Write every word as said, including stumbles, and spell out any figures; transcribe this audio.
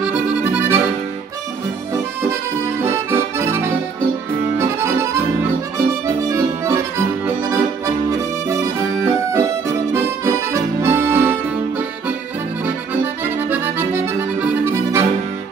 (no speech)